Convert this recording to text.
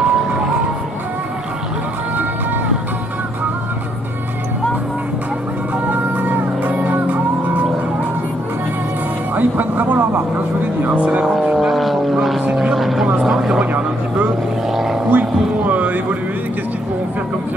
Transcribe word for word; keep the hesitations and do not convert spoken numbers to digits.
Ah, ils prennent vraiment leur marque, hein, je vous l'ai dit, hein, c'est la grande finale, ils vont vouloir nous séduire, donc pour l'instant, ils regardent un petit peu où ils pourront euh, évoluer, qu'est-ce qu'ils pourront faire comme